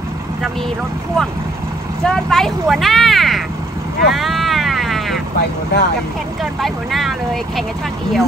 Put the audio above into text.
จะมีรถพ่วง เชิญไปหัวหน้า ไปหัวหน้า จะเพ้นเกินไปหัวหน้าเลย แข่งกับช่างเอี่ยว